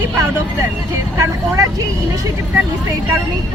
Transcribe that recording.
Proud of them যে কারণ ওরা যে ইনিশিয়েটিভটা নিছে, এই কারণেই।